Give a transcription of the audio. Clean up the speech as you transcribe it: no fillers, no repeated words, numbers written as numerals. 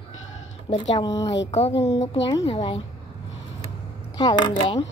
Bên trong thì có cái nút nhấn nè bạn, khá là đơn giản.